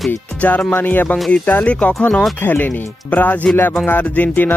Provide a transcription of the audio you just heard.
Pick. Germany এবং Italy কখনো খেলেনি। ব্রাজিল এবং আর্জেন্টিনা।